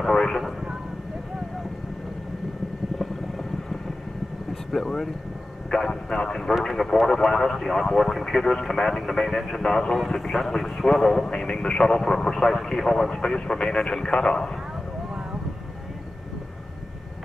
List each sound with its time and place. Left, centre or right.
0.0 s vehicle: centre
4.7 s speech: centre
11.2 s speech: centre